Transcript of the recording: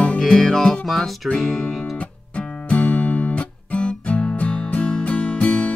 Get off my street.